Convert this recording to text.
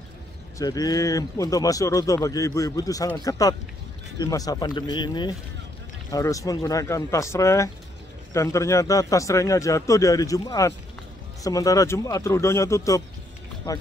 Jadi untuk masuk Rudo bagi ibu-ibu itu sangat ketat di masa pandemi ini. Harus menggunakan tasreh, dan ternyata tasrehnya jatuh di hari Jumat. Sementara Jumat Rudonya tutup.